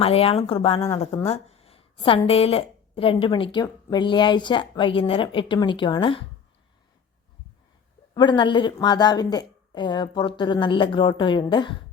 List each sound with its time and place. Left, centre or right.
0.0 s a woman's voice: left
8.1 s a woman's voice: centre